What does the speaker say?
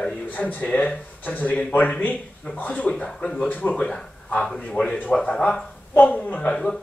이 생체의 전체적인 볼륨이 좀 커지고 있다. 그럼 이거 어떻게 볼 거냐? 아, 그럼 원래 좁았다가 뻥 해가지고.